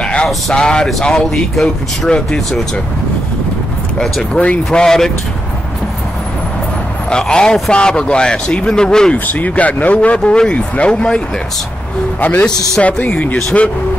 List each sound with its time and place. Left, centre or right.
0.0 s a sound: centre
0.5 s speech: centre
4.0 s speech: centre
7.1 s speech: centre
9.1 s speech: left
12.2 s speech: left